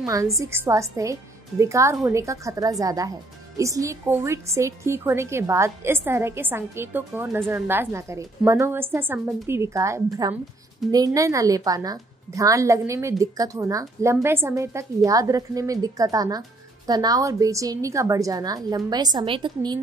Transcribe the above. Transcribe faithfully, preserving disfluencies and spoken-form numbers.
मानसिक स्वास्थ्य विकार होने का खतरा ज्यादा है, इसलिए कोविड से ठीक होने के बाद इस तरह के संकेतों को नजरअंदाज न करें। मनोवस्था संबंधी विकार, भ्रम, निर्णय न ले पाना, ध्यान लगने में दिक्कत होना, लंबे समय तक याद रखने में दिक्कत आना, तनाव और बेचैनी का बढ़ जाना, लंबे समय तक नींद।